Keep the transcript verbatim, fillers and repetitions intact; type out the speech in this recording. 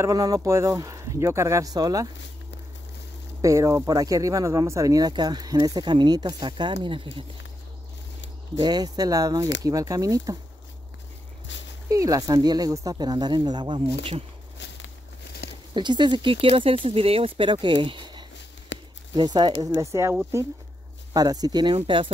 Árbol no lo puedo yo cargar sola, pero por aquí arriba nos vamos a venir acá en este caminito hasta acá. Mira, fíjate. De este lado, y aquí va el caminito. Y la sandía le gusta, pero andar en el agua mucho. El chiste es que quiero hacer estos videos, espero que les, les sea útil para si tienen un pedazo.